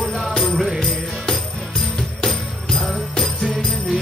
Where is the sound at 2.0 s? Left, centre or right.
Centre.